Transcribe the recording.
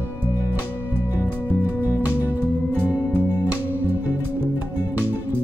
(no speech)